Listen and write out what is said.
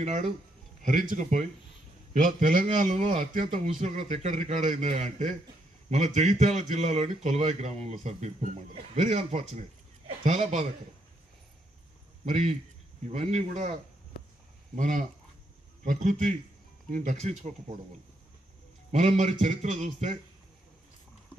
ఈనాడు హరించుకుపోయి ఇలా తెలంగాణలో అత్యంత ఉష్ణోగ్రత ఎక్కడ రికార్డ్ అయింది అంటే మన జగిత్యాల జిల్లాలోని కొల్వాయి గ్రామంలో సార్, బీర్పూర్ మండలం. వెరీ అన్ఫార్చునేట్, చాలా బాధాకరం. మరి ఇవన్నీ కూడా మన ప్రకృతిని రక్షించుకోకపోవడం వల్ల. మనం మరి చరిత్ర చూస్తే.